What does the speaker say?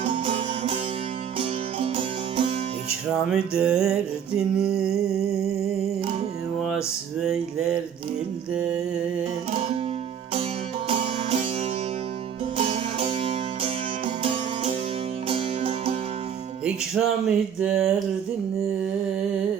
İkrami derdini vasfeyler dilden. İkrami derdini.